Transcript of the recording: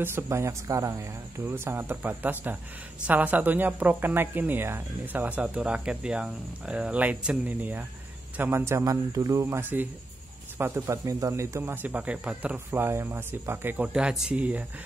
Sebanyak sekarang ya, dulu sangat terbatas. Nah, salah satunya Pro Connect ini ya, ini salah satu raket yang legend ini ya. Zaman-zaman dulu masih sepatu badminton itu masih pakai butterfly, masih pakai kodachi ya.